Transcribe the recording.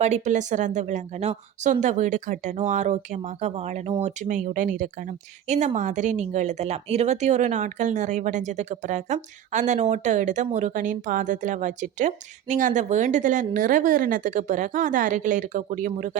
படிப்பில் சிறந்து விளங்கணும், சொந்த வீடு கட்டணும், ஆரோக்கியமாக வாழணும், ஒற்றுமையுடன் இருக்கணும். இந்த மாதிரி நீங்கள் எழுதலாம். 21 நாட்கள் நிறைவடைஞ்சதுக்கு பிறகு அந்த நோட்டை எடுத்து முருகனின் பாதத்தில் வச்சுட்டு நீங்கள் அந்த வேண்டுதலை நிறைவேறினதுக்கு பிறகு அதை அருகில் இருக்கக்கூடிய முருகன்.